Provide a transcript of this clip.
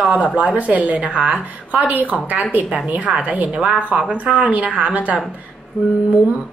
แบบ 100% เลยนะคะ ข้อดีของการติดแบบนี้ค่ะ จะเห็นได้ว่าขอบข้างๆนี้นะคะ มันจะ มุม